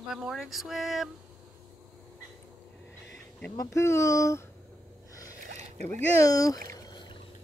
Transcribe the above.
My morning swim in my pool. Here we go.